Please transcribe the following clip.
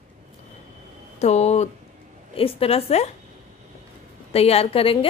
तो इस तरह से तैयार करेंगे।